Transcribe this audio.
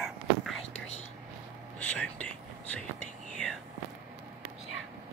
I agree. The same thing here. Yeah.